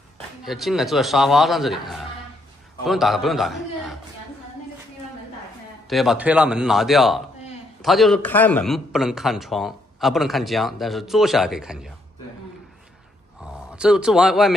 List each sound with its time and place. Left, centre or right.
0.5 s a man's voice: centre
5.9 s a man's voice: centre
13.4 s a man's voice: centre